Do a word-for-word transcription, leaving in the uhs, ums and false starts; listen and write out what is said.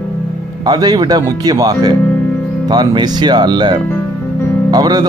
அதைவிட முக்கியமாக தான் மெசியா அல்ல, அவரது.